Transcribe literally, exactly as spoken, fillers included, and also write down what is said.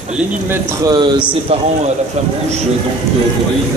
Les mille mètres euh, séparant la flamme rouge donc, de l'élite.